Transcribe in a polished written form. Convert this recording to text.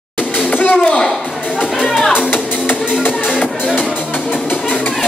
To the right.